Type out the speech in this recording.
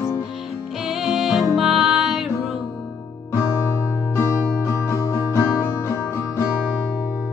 In my room.